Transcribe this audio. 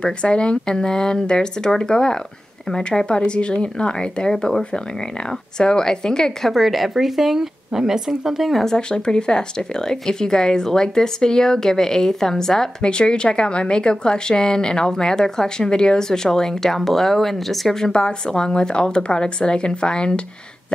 Exciting. And then there's the door to go out. And my tripod is usually not right there, but we're filming right now. So I think I covered everything. Am I missing something? That was actually pretty fast, I feel like. If you guys like this video, give it a thumbs up. Make sure you check out my makeup collection and all of my other collection videos, which I'll link down below in the description box, along with all of the products that I can find.